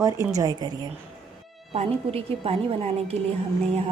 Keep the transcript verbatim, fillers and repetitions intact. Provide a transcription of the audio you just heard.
और इन्जॉय करिए। पानी पूरी की पानी बनाने के लिए हमने यहाँ।